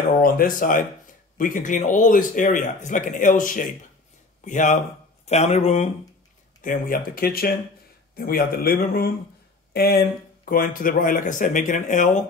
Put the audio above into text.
Or on this side, we can clean all this area. It's like an L shape. We have family room, then we have the kitchen, then we have the living room, and going to the right, like I said, making an L.